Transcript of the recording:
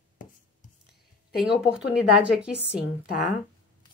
Tem oportunidade aqui sim, tá?